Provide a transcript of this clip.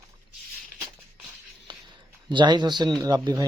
জাহিদ হোসেন রাব্বি ভাই।